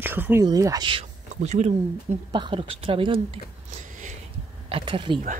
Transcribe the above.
Ruido de gallo, como si hubiera un pájaro extravagante acá arriba.